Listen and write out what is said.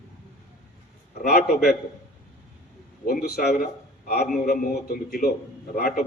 Ra tobacco 1631 kilo Ra.